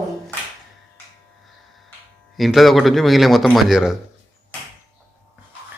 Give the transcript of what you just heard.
ఇంట్లో ఒకటి ఉంచి మిగిలిన మొత్తం బంద్ చేయరాదు.